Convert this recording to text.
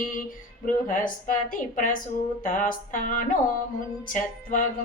Brihaspati ప్రసూతాస్థానో ముంచత్వగం.